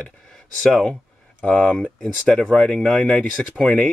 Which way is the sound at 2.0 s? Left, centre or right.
Centre.